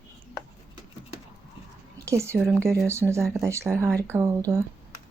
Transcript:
Kesiyorum, görüyorsunuz arkadaşlar, harika oldu.